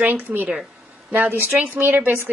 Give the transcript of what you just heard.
Strength meter. Now the strength meter basically